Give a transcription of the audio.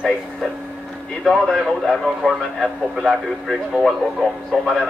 Fängsel. Idag däremot är Munkholmen ett populärt utflyktsmål och om sommaren.